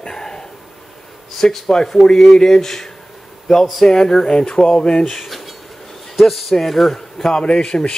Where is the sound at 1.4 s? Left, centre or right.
Left.